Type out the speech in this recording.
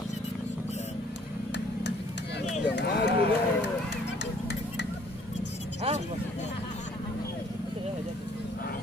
Yang maju lah. Hah?